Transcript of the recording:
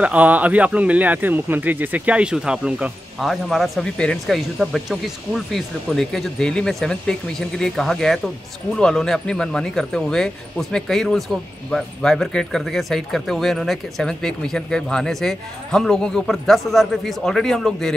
अभी आप लोग मिलने आए थे मुख्यमंत्री जी से, क्या इशू था आप लोगों का? आज हमारा सभी पेरेंट्स का इशू था बच्चों की स्कूल फीस को लेके, जो दिल्ली में 7th पे कमीशन के लिए कहा गया है, तो स्कूल वालों ने अपनी मनमानी करते हुए उसमें कई रूल्स को वाइब्रेट करते हुए, साइड करते हुए उन्होंने 7th पे कमीशन के बहाने से हम लोगों के ऊपर 10,000 रुपये फीस ऑलरेडी हम लोग दे रहे।